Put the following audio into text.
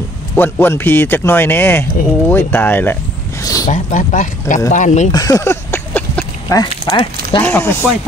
อ้วนๆ พีจักหน่อยแน่ โอ้ย ตายแล้ว ไปไปไป กลับบ้านมึง ไป ไป ไป เอาไปปล่อย